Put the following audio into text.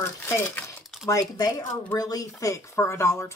Thick. Like, they are really thick for $1.20.